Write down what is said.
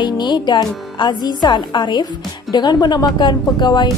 Ini dan Azizan Arif dengan menamakan pegawai